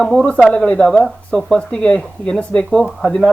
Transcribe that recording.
ಮೂರು ಸಾಲುಗಳಿದಾವ. ಸೊ ಫಸ್ಟಿಗೆ ಎನಿಸ್ಬೇಕು. 14.